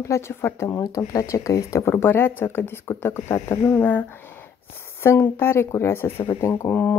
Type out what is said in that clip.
Îmi place foarte mult, îmi place că este vorbăreață, că discută cu toată lumea. Sunt tare curioasă să vedem cum